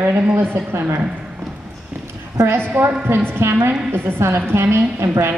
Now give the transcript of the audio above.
And Melissa Clemmer. Her escort, Prince Cameron, is the son of Tammy and Brandon.